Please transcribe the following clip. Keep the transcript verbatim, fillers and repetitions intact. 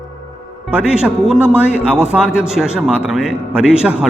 പരീക്ഷ പൂർണ്ണമായി അവസാനിച്ചതിന് ശേഷം മാത്രമേ പരീക്ഷാ ഹാളിൽ.